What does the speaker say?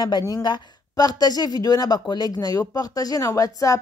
Baninga, partage video na bacollègue na yo, partage na WhatsApp.